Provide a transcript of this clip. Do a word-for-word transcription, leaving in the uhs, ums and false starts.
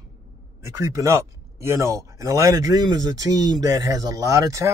They're creeping up, you know. And Atlanta Dream is a team that has a lot of talent.